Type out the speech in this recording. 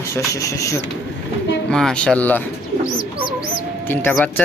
মাশাআল্লাহ, তিনটা বাচ্চা।